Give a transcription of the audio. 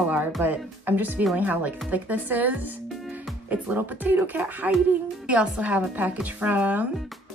But I'm just feeling how like thick this is. It's little potato cat hiding. We also have a package from